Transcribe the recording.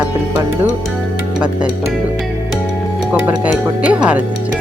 Apple పళ్ళు, బత్తాయి పళ్ళు, కొబ్బరికాయ కొట్టి హారతి.